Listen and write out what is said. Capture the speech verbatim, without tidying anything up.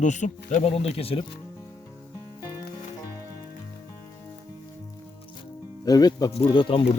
Dostum. Hemen onu da keselim. Evet bak burada, tam burada.